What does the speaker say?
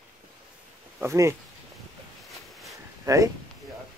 Of niet? Hey? Ja.